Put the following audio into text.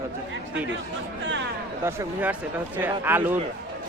হচ্ছে 30। দর্শক ভিউয়ার্স, এটা হচ্ছে আলুর।